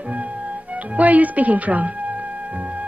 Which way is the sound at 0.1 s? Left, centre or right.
Right.